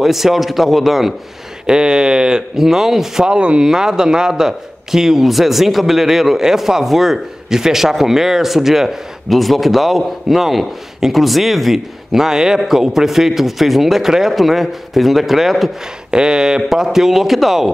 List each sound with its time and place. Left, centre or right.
0.0 s a man's voice: centre
1.7 s a man's voice: centre
16.1 s speech: centre